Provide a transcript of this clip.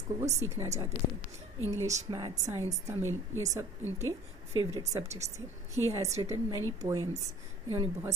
को वो सीखना चाहते थे। English, math, science, Tamil, ये सब इनके फेवरेट सब्जेक्ट्स थे। He has written many poems. इन्होंने बहुत